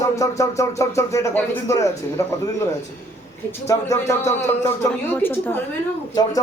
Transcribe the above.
চল চল চল চল চল চল। এটা কতদিন ধরে আছে? এটা কতদিন ধরে আছে? চল, চল, চল, চল, চল, চল, চল। কিছু করবে না। চল চল।